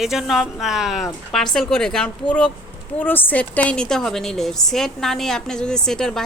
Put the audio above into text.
এই জন্য পার্সেল করে, কারণ পুরো পুরো সেটটাই নিতে হবে নিলে। সেট না নিয়ে আপনি যদি সেটের